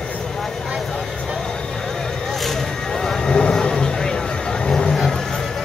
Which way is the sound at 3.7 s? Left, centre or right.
Centre.